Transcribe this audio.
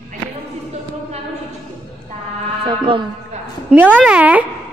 Celkom. Milane!